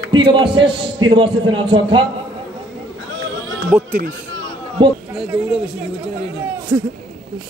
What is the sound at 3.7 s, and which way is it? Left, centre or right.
Speech, centre.